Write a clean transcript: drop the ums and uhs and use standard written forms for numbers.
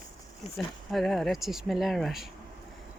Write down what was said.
Güzel. Ara ara çeşmeler var.